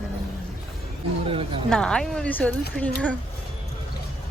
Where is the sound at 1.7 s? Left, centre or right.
Centre.